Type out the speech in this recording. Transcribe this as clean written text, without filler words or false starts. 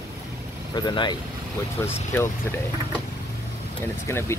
for the night, which was killed today. And it's going to be